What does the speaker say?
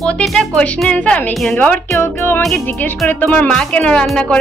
প্রতিটা question answer আমি এখানে দেবো। আবার কেউ কেউ আমাকে জিজ্ঞেস করে তোমার মা কেন রান্না করে।